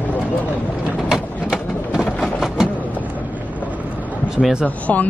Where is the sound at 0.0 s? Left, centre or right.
Left.